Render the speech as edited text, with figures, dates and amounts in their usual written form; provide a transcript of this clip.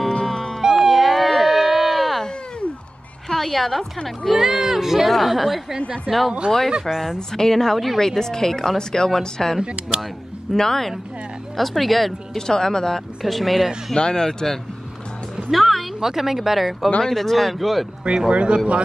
Yeah. Hell yeah, that's kind of good. Woo, she has no boyfriends, that's No boyfriends. Aiden, how would you rate this cake on a scale of 1 to 10? 9. 9. That's pretty good. You should tell Emma that, because she made it. 9 out of 10. 9? What can make it better? What would make it a 10? Nine's really good. Wait, where are the Probably.